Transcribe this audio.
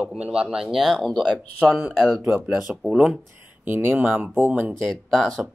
Dokumen warnanya untuk Epson L1210 ini mampu mencetak